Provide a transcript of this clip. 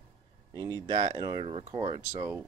You need that in order to record. So